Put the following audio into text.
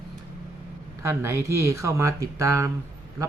ท่านไหนที่เข้ามาติดตามรับ